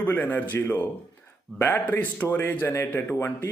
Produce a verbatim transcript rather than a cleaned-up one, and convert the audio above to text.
ఎనర్జీలో battery storage అనేటటువంటి.